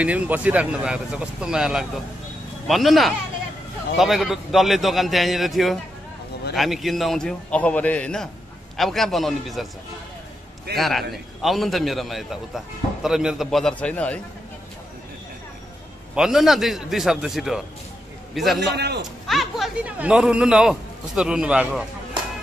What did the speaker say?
बहिनी पनि बसिराख्नु भएको रहेछ, कस्तो माया लाग्दो। भन्नु न, तपाईँको डल्ले दोकान त्यहाँनिर थियो, हामी किन्न आउँथ्यौँ अखबरे होइन। अब कहाँ बनाउने विचार छ, कहाँ राख्ने? आउनु नि त मेरोमा यता उता, तर मेरो त बजार छैन है। भन्नु न दुई शब्द छिटो, विचार नरुनु न हौ, कस्तो रुनु भएको।